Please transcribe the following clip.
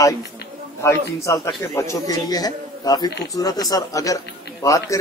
2.5-3 साल तक के बच्चों के लिए है, काफी खूबसूरत है। सर अगर बात करें।